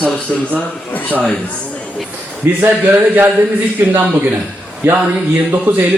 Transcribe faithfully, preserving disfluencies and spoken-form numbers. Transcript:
Çalıştığımıza şahidiz. Bizler göreve geldiğimiz ilk günden bugüne, yani yirmi dokuz Eylül.